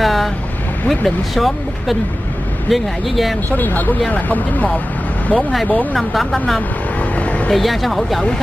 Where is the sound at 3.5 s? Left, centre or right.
Left.